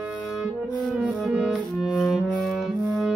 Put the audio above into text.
(no speech)